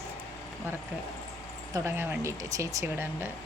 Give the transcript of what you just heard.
Work തുടങ്ങാൻ വേണ്ടിയിട്ട്. ചേച്ചി ഇവിടെ ഉണ്ട്.